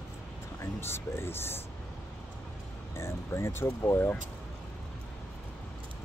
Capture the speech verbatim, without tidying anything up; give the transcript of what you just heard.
Time, space, and bring it to a boil.